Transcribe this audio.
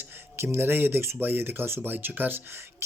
Kimlere yedek subay, yedek asubay çıkar?